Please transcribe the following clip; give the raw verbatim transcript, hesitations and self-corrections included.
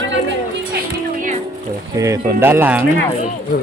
โอเค ส่วนด้านหลัง